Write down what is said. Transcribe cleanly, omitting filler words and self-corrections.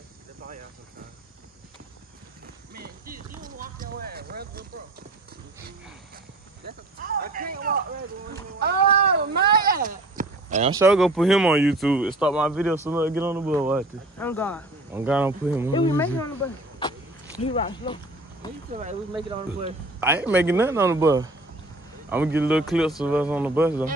That's all y'all sometimes. Man, you walk your ass regular, bro. I can't walk regular. Oh my God. Hey, I'm sure gonna put him on YouTube and start my video so I get on the bus. Watch this. I'm gone. I'm gonna put him on If we make it on the bus, he ride slow. You talking about we make it on the bus? I ain't making nothing on the bus. I'm gonna get little clips of us on the bus though.